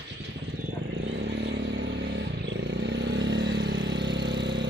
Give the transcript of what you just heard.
(no speech)